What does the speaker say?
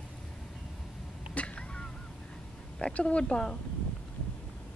Back to the woodpile.